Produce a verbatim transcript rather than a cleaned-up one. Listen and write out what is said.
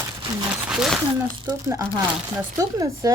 Наступне, наступне. Ага, наступне це.